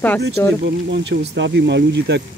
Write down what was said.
Pastor. Publiczny, bo on się ustawił, ma ludzi tak.